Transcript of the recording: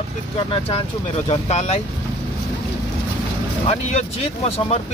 समर्पित गर्न चाहन्छु मेरो जनतालाई, अनि यो जित म समर्पित।